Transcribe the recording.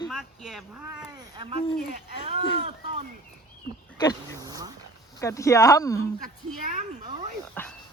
มาเก็บให้ มาเก็บต้น กระเทียม กระเทียม โอ้ย